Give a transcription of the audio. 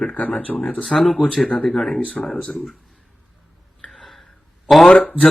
کرنا چاہندے ہو تاں سانوں کجھ ایداں دے گانے وی سنائیو ضرور۔ اور۔